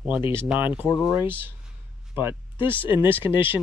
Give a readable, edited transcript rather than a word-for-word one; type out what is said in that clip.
One of these non-CordaRoys. But this, in this condition,